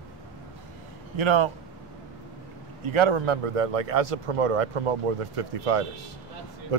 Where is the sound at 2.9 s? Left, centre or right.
Right.